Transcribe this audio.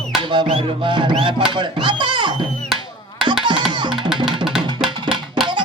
இவ வருவாளா? பாடு, பாடு. அத்தா! அத்தா!